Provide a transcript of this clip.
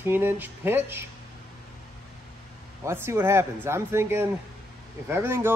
Inch pitch. Let's see what happens. I'm thinking if everything goes